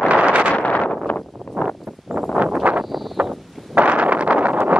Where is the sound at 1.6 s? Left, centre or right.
Right.